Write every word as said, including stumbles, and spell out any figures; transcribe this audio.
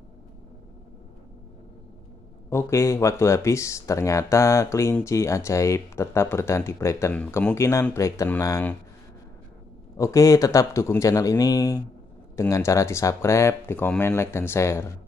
Oke, waktu habis. Ternyata kelinci ajaib tetap bertahan di Brighton. Kemungkinan Brighton menang. Oke, tetap dukung channel ini dengan cara di subscribe, di komen, like, dan share.